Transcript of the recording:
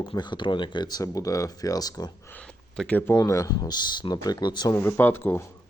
Мехатроніка, і це буде фіаско. Таке повне, ось, наприклад, в цьому випадку.